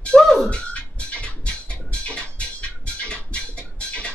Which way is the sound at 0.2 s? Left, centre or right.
Centre.